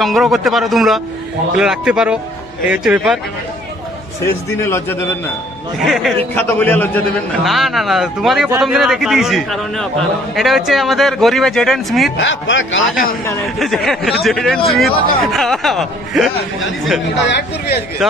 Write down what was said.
সংগ্রহ করতে পারো তোমরা, এগুলো রাখতে পারো। এই হচ্ছে ব্যাপার। শেষ দিনে লজ্জা দেবেন না, বিখ্যাত বলিয়া লজ্জা দেবেন না। না না না, তোমাদেরকে প্রথম দিনে দেখিয়ে দিয়েছি। এটা হচ্ছে আমাদের গরিবের জেডেন স্মিথ, জেডেন স্মিথ।